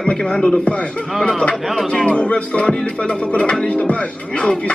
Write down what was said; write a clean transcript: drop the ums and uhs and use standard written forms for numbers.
Make him handle the fight. When I took up the two more revs, I nearly fell off, I couldn't manage the bike. So if you